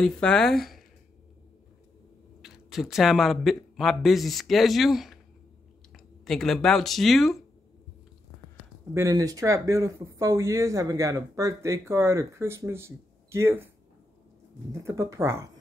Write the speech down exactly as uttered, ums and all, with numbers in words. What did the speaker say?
Five. Took time out of my busy schedule, thinking about you. I've been in this trap building for four years. Haven't got a birthday card or Christmas gift. Nothing but problems.